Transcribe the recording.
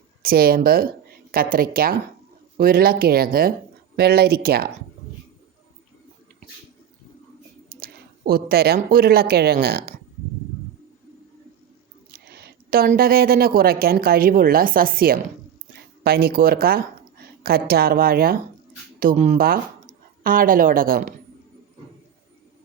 ചേമ്പ്, കത്രിക്ക, ഉരുളക്കിഴങ്ങ്, വെള്ളരിക്ക. ഉത്തരം ഉരുളക്കിഴങ്ങ്. തൊണ്ടവേദന കുറയ്ക്കാൻ കഴിവുള്ള സസ്യം? പനിക്കൂർക്ക, കറ്റാർവാഴ, തുമ്പ, ആടലോടകം.